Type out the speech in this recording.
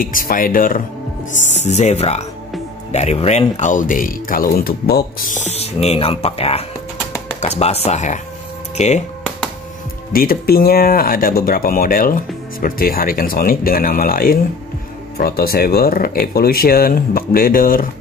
X-Spider Zebra dari brand Allday. Kalau untuk box ini nampak ya, bekas basah ya. Oke. Di tepinya ada beberapa model seperti Hurricane Sonic dengan nama lain, Proto Saber, Evolution, Buckblader,